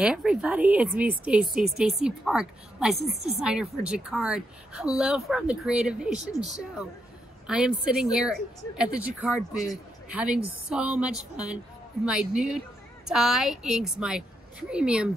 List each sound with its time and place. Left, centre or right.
0.0 s speech: centre
7.4 s speech: centre